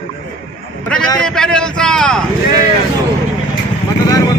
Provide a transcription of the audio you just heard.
प्रगती पॅनेलचा. मतदार.